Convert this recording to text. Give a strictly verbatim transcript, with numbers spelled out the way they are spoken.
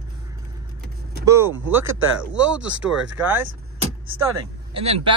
Boom, look at that. Loads of storage, guys. Stunning. And then back.